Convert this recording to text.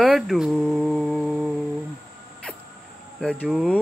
Aduh. Laju.